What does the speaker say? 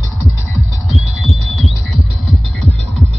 (no speech)